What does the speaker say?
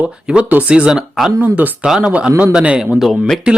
ಇವತ್ತು ಸೀಸನ್ 11 ಸ್ಥಾನ 11ನೇ ಒಂದು ಮೆಟ್ಟಿಲ.